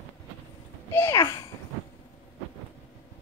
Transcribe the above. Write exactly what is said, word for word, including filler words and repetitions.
Yeah.